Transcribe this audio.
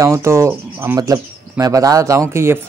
हूँ तो मतलब मैं बता देता हूँ कि ये।